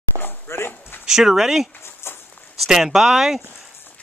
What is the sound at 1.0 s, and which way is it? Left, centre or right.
Speech, centre.